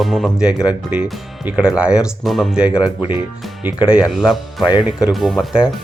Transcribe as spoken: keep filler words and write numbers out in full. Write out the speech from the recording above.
ನೆಮ್ಮದಿಯಾಗಿರಕ್ಕೆ ಬಿಡಿ, ಈ ಕಡೆ ಲಾಯರ್ಸ್ನು ನೆಮ್ಮದಿಯಾಗಿರಕ್ಕೆ ಬಿಡಿ, ಈ ಕಡೆ ಎಲ್ಲ ಪ್ರಯಾಣಿಕರಿಗೂ ಮತ್ತು.